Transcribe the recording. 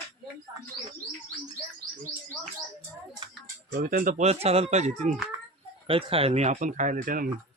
कवितांना तर परत चालायला पाहिजे, ती काहीच खायला नाही, आपण खायला त्यांना.